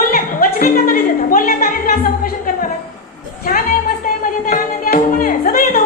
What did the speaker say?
बोलण्यात वचने का तरी देता, बोलण्यात दारिद्र्य असावं का शंकर महाराज? छान आहे, मस्त आहे, मजेत आहे, आनंदी आहे असं म्हणे सदा येतं.